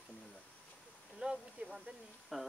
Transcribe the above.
लगुते भन्छ नि।